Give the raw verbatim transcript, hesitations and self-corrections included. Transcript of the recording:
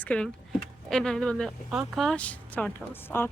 Kidding. ஏன்னா இது வந்து ஆகாஷ் சாட் ஹவுஸ்.